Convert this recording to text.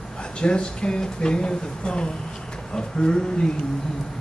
I just can't bear the thought of hurting you.